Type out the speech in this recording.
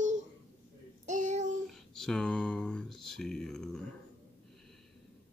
So let's see.